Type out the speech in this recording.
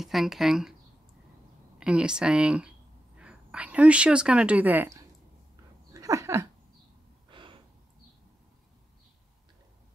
Thinking and you're saying, I knew she was going to do that.